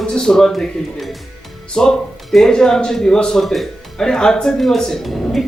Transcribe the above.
सुरुवात देखील केली. सो ते जे आमचे दिवस होते आणि आजचे दिवस आहे, ही.